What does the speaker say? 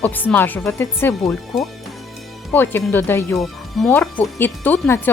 Обсмажувати цибульку, потім додаю моркву, і тут на цьому